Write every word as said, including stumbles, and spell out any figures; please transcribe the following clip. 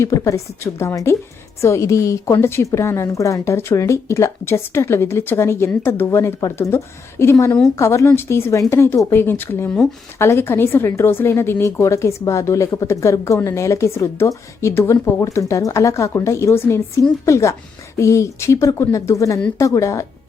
చీపురు పరిస్థితి చూద్దామండి. సో ఇది కొండ చీపుర అని కూడా అంటారు. చూడండి, ఇట్లా జస్ట్ అట్లా విదిలించగానే ఎంత దువ్వ అనేది పడుతుందో. ఇది మనము కవర్లోంచి తీసి వెంటనే అయితే ఉపయోగించుకోలేము. అలాగే కనీసం రెండు రోజులైనా దీన్ని గోడకేసి బాదో లేకపోతే గరుగ్గా ఉన్న నేలకేసి రుద్దో ఈ దువ్వను పోగొడుతుంటారు. అలా కాకుండా ఈరోజు నేను సింపుల్గా ఈ చీపురుకున్న దువ్వనంతా కూడా